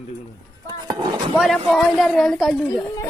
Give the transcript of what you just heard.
പോലെ പോയിന്റ് അറിയാണ്ട് കല്ലൂല.